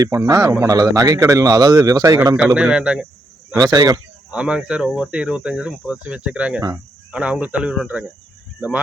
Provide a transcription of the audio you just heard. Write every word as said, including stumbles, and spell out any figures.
பண்ணா ரொம்ப நல்லது. நகைக்கடையில், அதாவது விவசாய கடன் தள்ளுபடி. வேண்டாங்க. விவசாய கடன். ஆமாங்க சார், ஒவ்வொருத்தரும் இருபத்தஞ்சு முப்பது லட்சம் வச்சுக்கிறாங்க. ஆ. ஆனா அவங்களுக்கு தள்ளுபடி பண்றாங்க. இந்த.